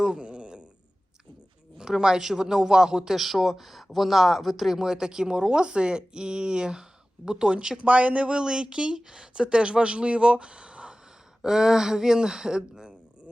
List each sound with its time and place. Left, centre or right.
0.0 s a sound: centre
1.8 s speech: centre
7.9 s speech: right
8.4 s speech: centre
11.4 s speech: centre